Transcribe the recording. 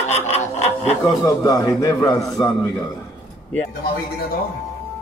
Because of the Ginebra San Miguel. Yeah. Ito mawitin na to.